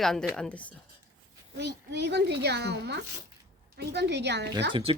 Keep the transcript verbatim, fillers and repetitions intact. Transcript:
안 돼, 안 됐어. 왜, 왜 이건 되지 않아, 엄마? 아, 이건 되지 않을까? 네, 지금 찍.